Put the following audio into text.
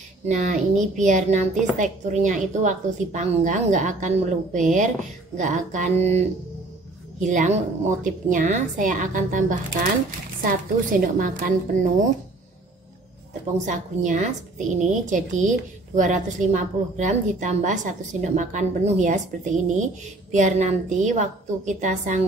Nah, ini biar nanti teksturnya itu waktu dipanggang nggak akan meluber, nggak akan hilang motifnya. Saya akan tambahkan 1 sendok makan penuh tepung sagunya seperti ini. Jadi 250 gram ditambah 1 sendok makan penuh ya, seperti ini, biar nanti waktu kita